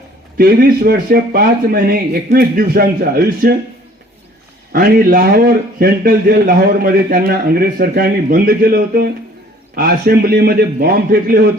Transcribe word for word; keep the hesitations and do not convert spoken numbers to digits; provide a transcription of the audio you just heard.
तेवीस वर्ष पाच महिने एकवीस दिवसांचं आयुष्य आणि लाहोर सेंट्रल जेल लाहोरमध्ये त्यांना अंग्रेज सरकारने बंद केलं होतं. असेंब्लीमध्ये बॉम्ब फेकले होते.